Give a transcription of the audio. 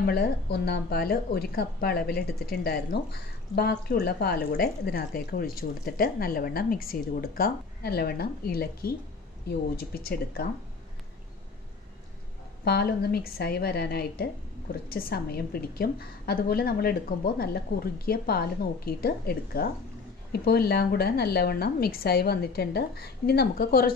നമ്മൾ ഒന്നാം പാല് ഒരു കപ്പ് അളവിലെടുത്തിട്ടുണ്ടായിരുന്നു. ബാക്കിയുള്ള പാല് കൂടെ ഇതിനകത്തേക്ക് ഒഴിച്ചു കൊടുത്തിട്ട് നല്ലവണ്ണം മിക്സ് ചെയ്ത് കൊടുക്കാം. നല്ലവണ്ണം ഇളക്കി യോജിപ്പിച്ചെടുക്കാം. പാലൊന്ന് മിക്സായി വരാനായിട്ട് കുറച്ച് സമയം പിടിക്കും. അതുപോലെ നമ്മൾ എടുക്കുമ്പോൾ നല്ല കുറുകിയ പാല് നോക്കിയിട്ട് എടുക്കുക. ഇപ്പോൾ എല്ലാം കൂടെ നല്ലവണ്ണം മിക്സായി വന്നിട്ടുണ്ട്. ഇനി നമുക്ക് കുറച്ച്